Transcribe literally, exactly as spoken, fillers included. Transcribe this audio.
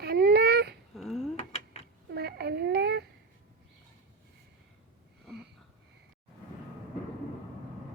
Anna. Hmm? Ma Anna.